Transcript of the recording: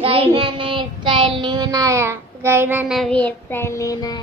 Guys मैंने style नहीं बनाया। गाइस मैंने अभी स्टाइल नहीं बनाया।